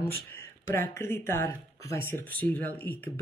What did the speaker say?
Para acreditar que vai ser possível e que